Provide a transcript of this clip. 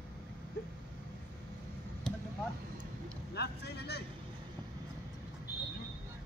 Left से ले ले।